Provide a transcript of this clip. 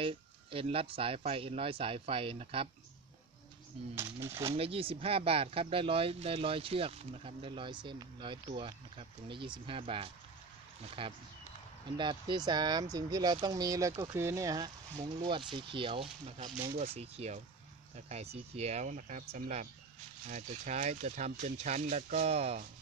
เอ็นรัดสายไฟเอ็นร้อยสายไฟนะครับ มันถุงละ25 บาทครับได้100เชือกนะครับได้100เส้น100ตัวนะครับถุงละ25 บาท นะครับ อันดับที่ 3 สิ่งที่เราต้องมีเลยก็คือเนี่ยฮะมุ้งลวดสีเขียวนะครับมุ้งลวดสีเขียวตะข่ายสีเขียวนะครับสำหรับ จะใช้จะทำเป็นชั้นแล้วก็